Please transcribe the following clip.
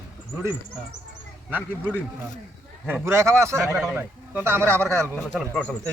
ব্লুডিম। নাম কি ব্লুডিম? ঘুরায় খাওয়া আছে? তখন তো আমরা আবার খাই। চলুন চলুন।